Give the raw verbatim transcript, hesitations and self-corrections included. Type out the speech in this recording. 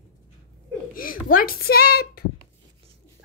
WhatsApp.